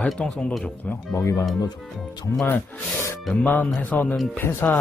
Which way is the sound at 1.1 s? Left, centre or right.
Left.